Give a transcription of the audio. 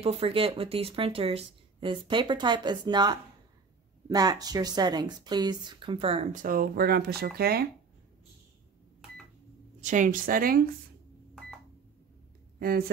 People forget with these printers is paper type is not match your settings. Please confirm. So we're going to push OK. Change settings. And it